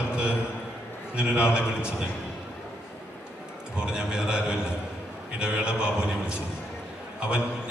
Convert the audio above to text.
ഇങ്ങനെ ഒരാളെ വിളിച്ചത്. അപ്പോൾ ഞാൻ വേറെ ആരുമല്ല, ഇടവേള ബാബുവിനെ വിളിച്ചത്. അവൻ.